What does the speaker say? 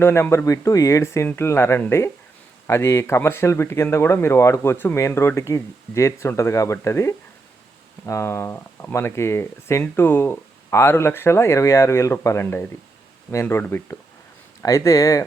Number bit 7 సెంట్లు నరండి. అది commercial bit కింద కూడా మీరు వాడుకోవచ్చు. మెయిన్ రోడ్డుకి జేట్స్ ఉంటుంది కాబట్టి అది మనకి సెంటు 6,26,000 రూపాయలండి అది main road bit. అయితే.